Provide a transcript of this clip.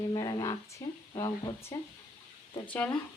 Madam আঁকছে, রং করছে। তো চলো।